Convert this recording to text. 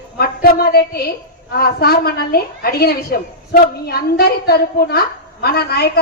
మొట్టమొదటి సార్ మనల్ని అడిగిన విషయం. సో మీ అందరి తరపున మన నాయక.